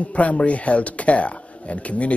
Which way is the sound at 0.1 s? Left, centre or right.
Left.